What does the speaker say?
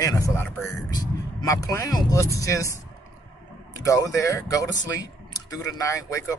Man, that's a lot of birds. My plan was to just go there, go to sleep through the night, wake up.